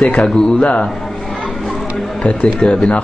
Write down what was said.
HaGeula, Petek de Rabbi.